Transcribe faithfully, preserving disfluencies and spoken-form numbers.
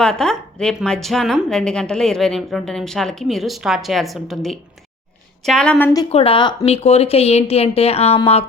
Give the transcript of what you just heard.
తర్వాత రేపు మధ్యాహ్నం రెండు గంటల ఇరవై రెండు నిమిషాలకి మీరు స్టార్ట్ చేయాల్సి ఉంటుంది. చాలామందికి కూడా మీ కోరిక ఏంటి అంటే, మాకు.